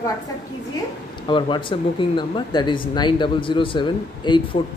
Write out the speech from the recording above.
WhatsApp कीजिए। Our WhatsApp booking number, that is 900784।